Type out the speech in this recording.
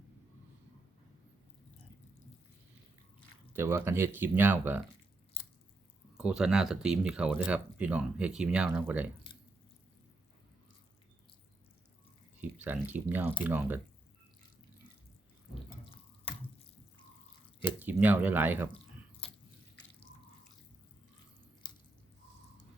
แต่ว่าการเฮ็ดคลิปยาวก็ โฆษณา stream ที่เขาได้ครับ พี่น้องเฮ็ดคลิปยาวนำก็ได้ คลิปสั้นคลิปยาวพี่น้องก็ เฮ็ดคลิปยาวหลายๆครับ